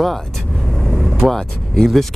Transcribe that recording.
But in this